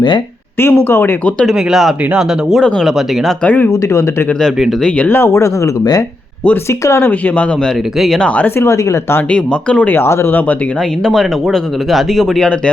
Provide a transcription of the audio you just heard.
திமுகவுடைய கொத்தடிமைகளா அப்படின்னு அந்தந்த ஊடகங்களை பார்த்தீங்கன்னா கழுவி ஊற்றிட்டு வந்துட்டு இருக்கிறது அப்படின்றது எல்லா ஊடகங்களுக்குமே ஒரு சிக்கலான விஷயமாக மாறி இருக்கு. ஏன்னா அரசியல்வாதிகளை தாண்டி மக்களுடைய ஆதரவு தான் பார்த்தீங்கன்னா இந்த மாதிரியான ஊடகங்களுக்கு அதிகப்படியான தேவை.